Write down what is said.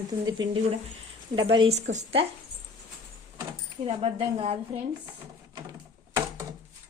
ఉంది పిండి కూడా డబ్బా తీసుకొస్తా. ఇది అబద్ధం కాదు ఫ్రెండ్స్.